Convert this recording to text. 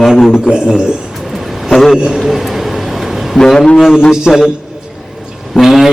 Award കൊടുക്കുക എന്നുള്ളത്. അത് ഗവർണർ ഉദ്ദേശിച്ചാലും ഞാനായി.